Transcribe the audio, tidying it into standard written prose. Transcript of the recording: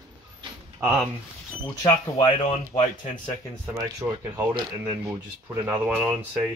We'll chuck a weight on, wait 10 seconds to make sure it can hold it, and then we'll just put another one on and see.